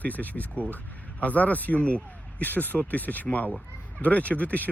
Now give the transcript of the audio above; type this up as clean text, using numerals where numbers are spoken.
Тисяч військових. А зараз йому і 600 тисяч мало. До речі, в